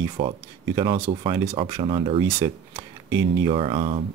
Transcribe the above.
Default. You can also find this option under reset in your